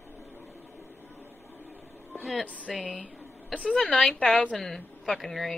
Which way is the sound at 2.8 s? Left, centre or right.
Left.